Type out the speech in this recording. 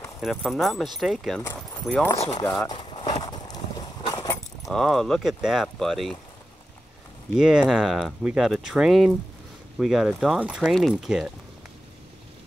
And if I'm not mistaken, we also got, oh, look at that, buddy. Yeah, we got a train, we got a dog training kit.